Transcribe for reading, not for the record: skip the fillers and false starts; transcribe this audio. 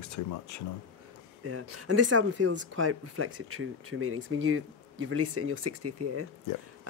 Too much, you know. Yeah, and this album feels quite reflective, True Meanings. I mean, you released it in your 60th year. Yep.